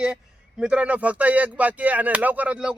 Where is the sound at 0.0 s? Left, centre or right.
Centre.